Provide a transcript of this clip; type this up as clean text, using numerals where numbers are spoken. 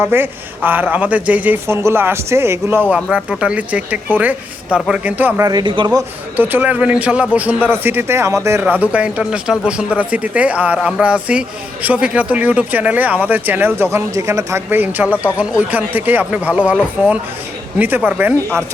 হবে। আর আমাদের যেই যেই ফোনগুলো আসছে এগুলোও আমরা totally check take করে তারপরে কিন্তু আমরা রেডি করব। তো চলে আসবেন ইনশাল্লাহ বসুন্ধরা সিটিতে, আমাদের রাধুকা ইন্টারন্যাশনাল বসুন্ধরা সিটিতে। আর আমরা আছি শফিক রাতুল ইউটিউব চ্যানেলে। আমাদের চ্যানেল যখন যেখানে থাকবে ইনশাল্লাহ তখন ওইখান থেকেই আপনি ভালো ভালো ফোন নিতে পারবেন। আর।